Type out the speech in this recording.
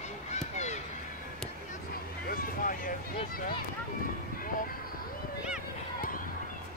Rustig aan, Jens, rustig. Kom op.